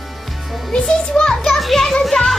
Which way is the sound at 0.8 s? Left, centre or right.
Centre.